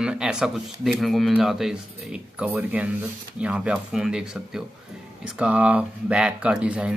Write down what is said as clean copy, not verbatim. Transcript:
ऐसा कुछ देखने को मिल जाता है इस एक कवर के अंदर। यहाँ पे आप फ़ोन देख सकते हो, इसका बैक का डिज़ाइन।